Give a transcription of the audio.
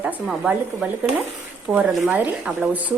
சும்மா வழுக்கு வழுக்குன்னு போடுறது மாதிரி அவ்வளோ.